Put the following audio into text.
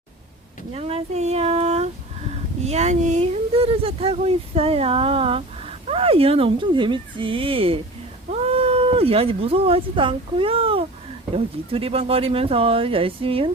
안녕하세요. 이한이 흔들의자 타고 있어요. 아, 이한이 엄청 재밌지. 아, 이한이 무서워하지도 않고요. 여기 두리번거리면서 열심히.